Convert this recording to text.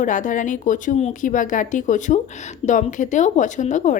রাধারানী কচুমুখী বা গাটি কচু দম খেতেও পছন্দ করে।